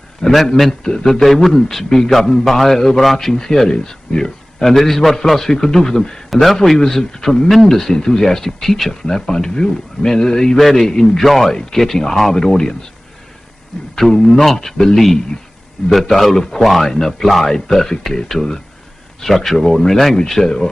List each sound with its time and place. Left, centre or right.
0.2 s a man's voice: left
1.2 s a man's voice: centre
3.3 s a man's voice: centre
6.3 s a man's voice: centre
9.0 s a man's voice: centre
13.9 s a man's voice: centre
19.2 s a man's voice: centre